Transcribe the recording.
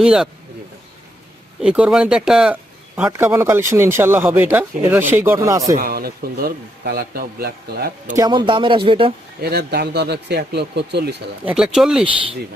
দুই দাঁত। জি ভাই। এই কোরবানিতে একটা হাট কাঁপানো কালেকশন ইনশাল্লাহ হবে এটা। এটা সেই গঠন আছে। হ্যাঁ, অনেক সুন্দর, কালারটাও ব্ল্যাক কালার। কেমন দামের আসবে এটা? এটার দাম দর রাখছে 1,40,000। 1,40,000। জি ভাই।